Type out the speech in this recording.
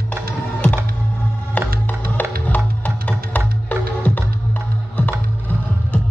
(no speech)